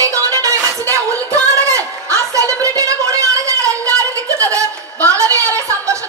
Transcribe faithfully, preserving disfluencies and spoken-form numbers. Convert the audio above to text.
Gold ഡയമണ്ട്സിന്റെ ഉദ്ഘാടകൻ, ആ സെലിബ്രിറ്റിയുടെ കൂടെയാണ് ഞങ്ങൾ എല്ലാവരും നിൽക്കുന്നത്. വളരെയേറെ സന്തോഷം.